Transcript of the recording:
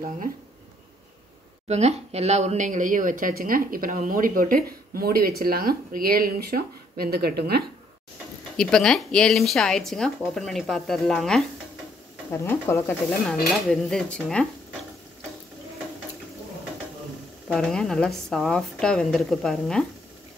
இப்போங்க எல்லா உருண்டைங்களையும் வச்சாச்சுங்க. இப்போ நம்ம மூடி போட்டு மூடி வச்சிடலாங்க. ஒரு 7 நிமிஷம் வெந்து கட்டுங்க. இப்போங்க 7 நிமிஷம் ஆயிடுச்சுங்க. ஓப்பன் பண்ணி பார்த்துடலாங்க. பாருங்கள், கொழுக்கட்டையில் நல்லா வெந்துருச்சுங்க. பாருங்கள், நல்லா சாஃப்டாக வெந்திருக்கு பாருங்கள்.